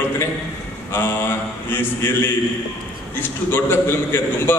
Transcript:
ಹೇಳ್ತೀನಿ. ಇಲ್ಲಿ ಇಷ್ಟು ದೊಡ್ಡ ಫಿಲ್ಮ್ಗೆ ತುಂಬಾ.